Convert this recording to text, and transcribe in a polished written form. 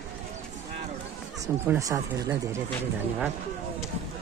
सम्पूर्ण साथीहरूलाई धेरै धेरै धन्यवाद।